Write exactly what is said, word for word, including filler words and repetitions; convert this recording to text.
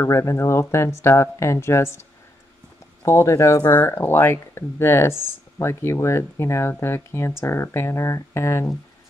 Ribbon, the little thin stuff, and just fold it over like this, like you would, you know, the cancer banner, and